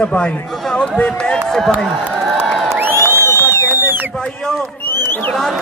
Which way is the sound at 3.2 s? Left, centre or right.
Left.